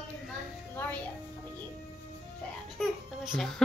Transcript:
Mario, how about you? Try out.